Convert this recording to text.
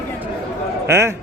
He?